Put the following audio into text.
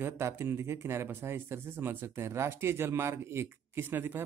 जो है ताप्ती नदी के किनारे बसा है, इस तरह से समझ सकते हैं। राष्ट्रीय जल मार्ग 1 किस नदी पर है?